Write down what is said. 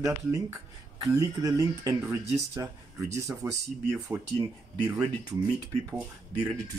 That link, click the link and register. Register for CBA 14. Be ready to meet people. Be ready to